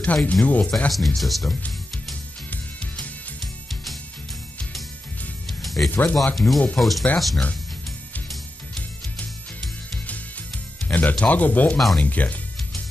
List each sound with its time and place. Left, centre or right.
0.0 s speech: centre
0.8 s speech: centre
2.5 s music: centre
5.5 s music: centre
5.9 s speech: left
6.3 s speech: centre
8.7 s music: centre
10.9 s speech: centre
12.0 s music: centre